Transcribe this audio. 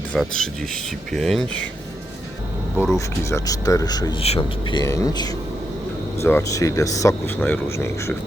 2,35. Borówki za 4,65. Zobaczcie, ile soków najróżniejszych.